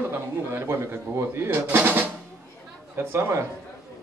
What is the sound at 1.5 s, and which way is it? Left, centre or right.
Speech, right.